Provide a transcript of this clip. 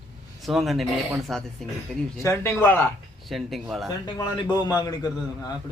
Song અને મેં પણ સાથે સિંગિંગ કર્યું છે. સેન્ટિંગ વાળા. શેન્ટિંગ વાળા. સેન્ટિંગ વાળાની બહુ માંગણી કરતો હતો આપણે.